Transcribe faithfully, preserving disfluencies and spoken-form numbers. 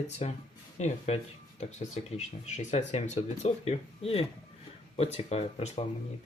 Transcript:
І опять так все циклічно. шістдесят-сімдесят відсотків і отсікає, прислав мені.